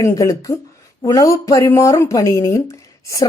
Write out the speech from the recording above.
பெண்களுக்கு உணவு பரிமாறும் பணியினையும்.